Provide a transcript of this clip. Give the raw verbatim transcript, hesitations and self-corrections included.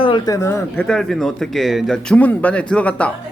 할 때는 배달비는 어떻게 이제 주문 만약에 들어갔다.